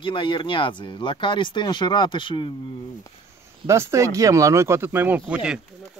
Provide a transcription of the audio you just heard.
Ghina iernează, la care stă înșirată și... Dar stă ghem la noi cu atât mai mult, cu uite.